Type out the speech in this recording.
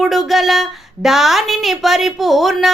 గల దానిని పరిపూర్ణ.